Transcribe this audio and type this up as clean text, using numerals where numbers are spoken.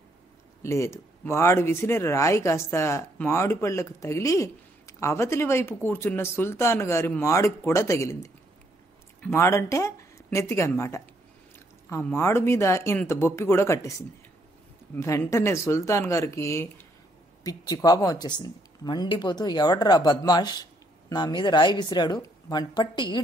లేదు, వాడు విసిరిన రాయి కాస్త మామిడి పళ్ళకు తగిలి అవతలి వైపు కూర్చున్న సుల్తాన్ గారి మాడుకు కూడా తగిలింది. మాడంటే నెత్తికి అనమాట. ఆ మాడు మీద ఇంత బొప్పి కూడా కట్టేసింది. వెంటనే సుల్తాన్ గారికి పిచ్చి కోపం వచ్చేసింది. మండిపోతూ, ఎవడరా బద్మాష్ నా మీద రాయి విసిరాడు, వాడిని పట్టి.